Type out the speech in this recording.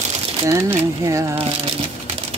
Then I have